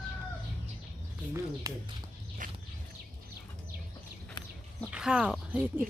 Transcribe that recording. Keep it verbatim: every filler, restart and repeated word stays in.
บักพร้าว